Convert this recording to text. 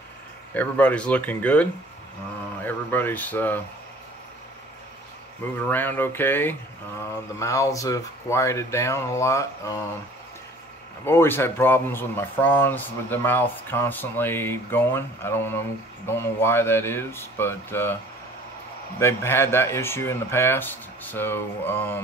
Everybody's looking good. Everybody's moving around okay. The mouths have quieted down a lot. I've always had problems with my fronds, with the mouth constantly going. I don't know why that is, but they've had that issue in the past. So.